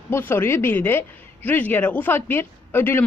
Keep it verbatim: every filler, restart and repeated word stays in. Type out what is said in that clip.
Bu soruyu bildi. Rüzgar'a ufak bir ödülüm.